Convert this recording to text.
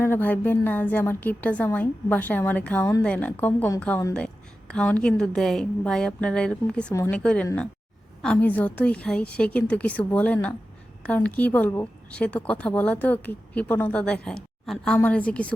আপনারা ভাববেন না যে আমার কিপটা জামাই বাসায় আমারে খাওয়ন দেয় না, কম কম খাওয়ন দেয়, খাওয়ন কিন্তু দেয় ভাই, আপনারা এরকম কিছু মনে করেন না। আমি যতই খাই সে কিন্তু কিছু বলে না, কারণ কি বলবো, সে তো কথা বলাতেও কৃপণতা দেখায়। আর আমারে যে কিছু।